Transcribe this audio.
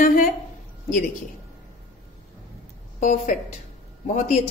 है। ये देखिए, परफेक्ट, बहुत ही अच्छा।